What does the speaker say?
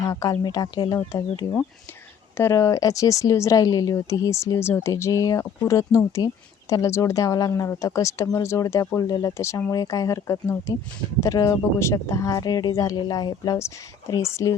हा काल मी टाकलेला होता व्हिडिओ. तर याची स्लीव्ज राहिलेली होती, ही स्लीव्ज होती जी पुरत नव्हती, त्याला जोड द्यावा लागणार होता. कस्टमर जोड द्या बोललेला, त्याच्यामुळे काय हरकत नव्हती. तर बघू शकता हा रेडी झालेला आहे ब्लाऊज. तर ही स्लीव्ज.